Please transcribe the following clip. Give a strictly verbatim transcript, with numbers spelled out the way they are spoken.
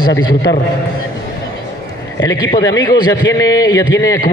A disfrutar. El equipo de amigos ya tiene, ya tiene como